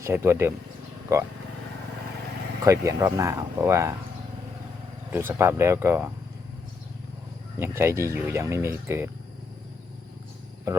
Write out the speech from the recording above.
ใช้ตัวเดิมก่อน ค่อยเปลี่ยนรอบหน้าเอาเพราะว่า ดูสภาพแล้วก็ ยังใช้ดีอยู่ยังไม่มีเกิด